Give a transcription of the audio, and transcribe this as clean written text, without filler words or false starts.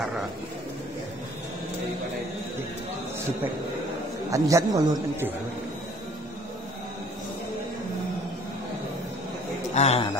Rồi. Anh dẫn vào luôn, anh chỉ luôn. À.